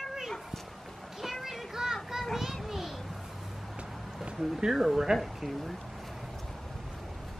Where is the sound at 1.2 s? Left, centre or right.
Centre.